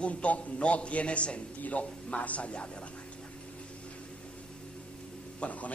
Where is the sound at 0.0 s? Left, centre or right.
Left.